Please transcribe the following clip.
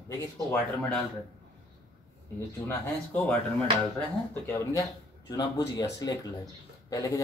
देखिए इसको वाटर में डाल रहे हैं, ये चूना है, इसको वाटर में डाल रहे हैं तो क्या बन गया, चूना बुझ गया, स्लेक्ड लाइम। पहले के।